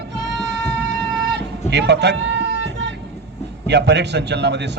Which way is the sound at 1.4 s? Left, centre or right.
Right.